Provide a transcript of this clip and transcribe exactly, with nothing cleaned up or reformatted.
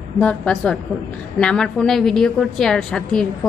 ধর পাসওয়ার্ড খোল। মানে আমার ফোনে ভিডিও করছি আর সাথীর।